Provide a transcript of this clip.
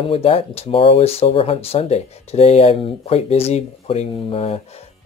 With that, and tomorrow is Silver Hunt Sunday. Today I'm quite busy putting